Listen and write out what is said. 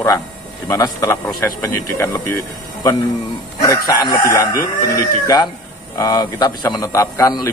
Orang, di mana setelah proses penyidikan lebih, pemeriksaan lebih lanjut, penyelidikan, kita bisa menetapkan.